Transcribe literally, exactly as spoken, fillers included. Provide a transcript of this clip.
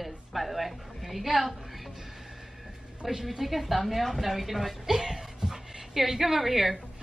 By the way, here you go. Wait, should we take a thumbnail? No, we can watch. Here, you come over here.